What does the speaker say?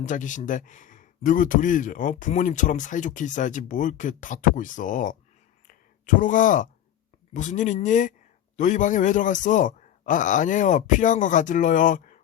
앉아 계신데 누구 둘이 부모님처럼 사이좋게 있어야지 뭘 이렇게 다투고 있어. 초록아, 무슨 일 있니? 너희 방에 왜 들어갔어? 아, 아니에요. 필요한 거 가질러요.